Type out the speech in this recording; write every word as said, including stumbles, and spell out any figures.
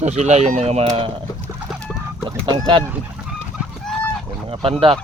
Ito sila yung mga ma matatangkad, yung mga pandak.